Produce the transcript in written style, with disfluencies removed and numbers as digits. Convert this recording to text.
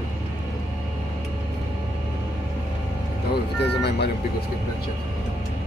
Dau o viteză mai mare un pic, că e prea încet.